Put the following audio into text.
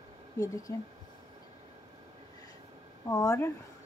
ये देखें। और।